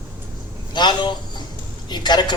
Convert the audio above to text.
ನಾನು ಈ ಕಾರ್ಯಕ್ರಮ.